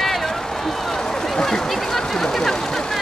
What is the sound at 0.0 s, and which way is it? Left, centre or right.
Run, centre.